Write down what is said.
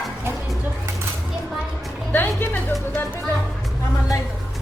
દહીં કેને જોતું? તાર દે દો. આમાં લાવી દો.